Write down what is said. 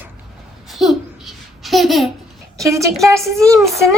Kedicikler, siz iyi misiniz?